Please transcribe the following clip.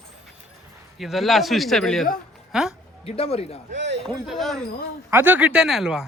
ಇದೆಲ್ಲ ಹಸು ಇಷ್ಟೇ ಬೆಳೆಯೋದು. ಹಾಂ. ಗಿಡ್ಡ ಮರಿನಾ? ಅದು ಗಿಡ್ಡನೇ ಅಲ್ವಾ?